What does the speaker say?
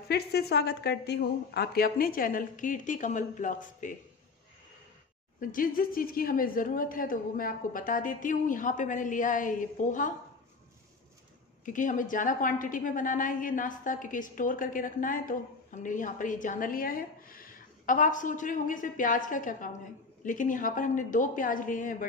फिर से स्वागत करती हूँ आपके अपने चैनल कीर्ति कमल ब्लॉग्स पे। तो जिस जिस चीज़ की हमें ज़रूरत है तो वो मैं आपको बता देती हूँ। यहाँ पे मैंने लिया है ये पोहा, क्योंकि हमें ज़्यादा क्वांटिटी में बनाना है ये नाश्ता, क्योंकि स्टोर करके रखना है, तो हमने यहाँ पर ये ज़्यादा लिया है। अब आप सोच रहे होंगे इसमें प्याज का क्या काम है, लेकिन यहाँ पर हमने 2 प्याज लिए हैं।